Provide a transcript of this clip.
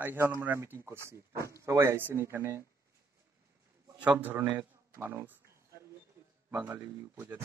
এখন আমরা মিটিং করছি, সবাই আইছেন এখানে, সব ধরনের মানুষ, বাঙালি, উপজাতি।